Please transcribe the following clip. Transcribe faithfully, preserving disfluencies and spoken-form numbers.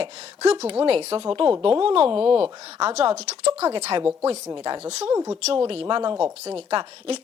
그 부분에 있어서도 너무너무 아주 아주 촉촉하게 잘 먹고 있습니다. 그래서 수분 보충으로 이만한 거 없으니까.